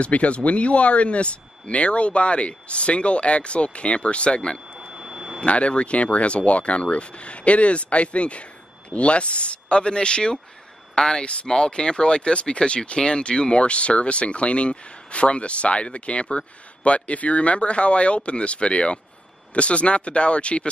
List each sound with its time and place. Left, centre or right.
0.0 s speech: left
4.7 s a sound: centre
5.4 s speech: left